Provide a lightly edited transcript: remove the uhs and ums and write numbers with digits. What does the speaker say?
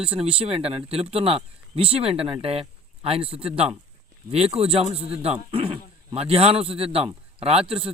తెలిసిన విషయం ఏంటనంటే, తెలుపుతున్న విషయం ఏంటనంటే, ఆయన స్తుతిద్దాం, వేకువజామును స్తుతిద్దాం, మధ్యాహ్నం స్తుతిద్దాం, రాత్రి.